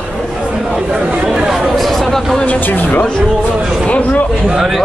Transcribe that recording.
Ça va quand même. Tu y vas? Bonjour. Allez.